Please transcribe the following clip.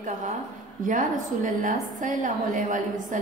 कहा, या रसूलुल्लाह सल्लल्लाहु अलैहि।